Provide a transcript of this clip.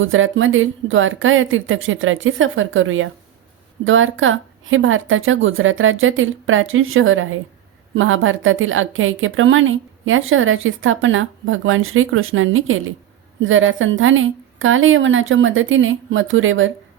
गुजरातमधील द्वारका या तीर्थक्षेत्राची सफर करूया. द्वारका हे भारताच्या गुजरात राज्यातील प्राचीन शहर आहे. महाभारतातील आख्यायिकेप्रमाणे या शहराची स्थापना भगवान श्रीकृष्णांनी केली. जरासंधाने कालयवनाच्या मदतीने मथुरेवर.